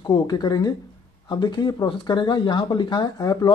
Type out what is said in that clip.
इसको ओके करेंगे। अब देखिए ये प्रोसेस करेगा। यहाँ पर लिखा है ऐप लॉक।